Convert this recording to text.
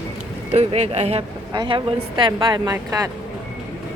Tôi wait, I have one stand by my card.